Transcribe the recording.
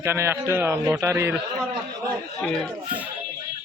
এখানে একটা লটারির।